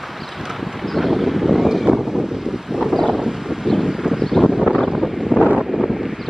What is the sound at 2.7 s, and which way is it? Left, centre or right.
Wind, centre.